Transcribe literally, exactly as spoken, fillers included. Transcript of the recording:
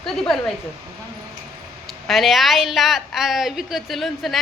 कधी बनवायचं? आणि आईला अं, विकतचं लोणचं नाही.